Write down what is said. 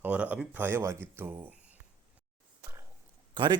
ಅವರ ಅಭಿಪ್ರಾಯವಾಗಿತ್ತು.